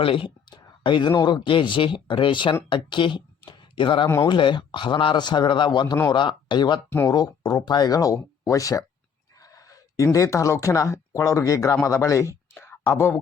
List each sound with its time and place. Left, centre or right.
0.1 s a sound: left
1.2 s a man's voice: left
7.1 s speech: left
12.5 s whispering: left
12.8 s speech: left